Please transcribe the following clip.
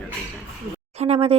এখানে আমাদের।